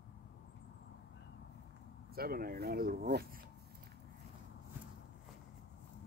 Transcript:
7-iron out of the rough.